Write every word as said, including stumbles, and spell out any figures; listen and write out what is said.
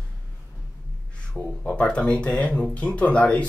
Show. O apartamento é no quinto andar, é isso?